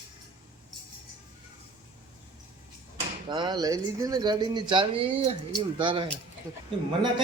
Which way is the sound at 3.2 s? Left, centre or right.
Centre.